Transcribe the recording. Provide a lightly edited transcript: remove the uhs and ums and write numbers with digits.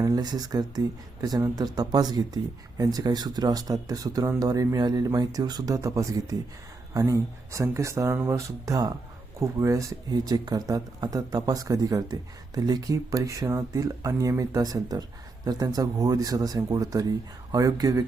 Analysis करते, त्याच्यानंतर तपास घेते. यांचे काही सूत्र असतात, त्या सूत्रांद्वारे मिळालेल्या माहितीवर सुद्धा तपास घेते आणि संकेतस्थळांवर सुद्धा खूप वेळेस हे चेक करतात. आता तपास कधी करते? तर लेखी परीक्षणातील अनियमितता असेल तर, जर त्यांचा घोळ दिसत असेल कुठंतरी, अयोग्य.